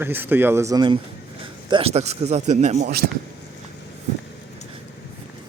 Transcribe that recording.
Стояли за ним. Теж так сказати не можна.